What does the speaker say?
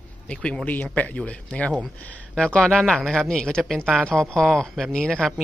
Liqui Moly ยังแปะอยู่เลยนะครับผม แล้วก็ด้านหลังนะครับนี่ก็จะเป็นตาทอพอแบบนี้นะครับ